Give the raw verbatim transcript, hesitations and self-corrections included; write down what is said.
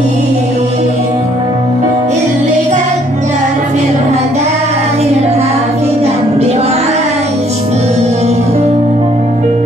اللي قدر في الهداير في ذنبي وعايش فيه.